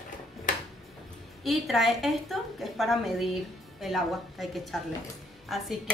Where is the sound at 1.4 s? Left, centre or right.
Centre.